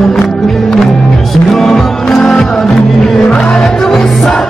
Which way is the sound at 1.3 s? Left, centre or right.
Centre.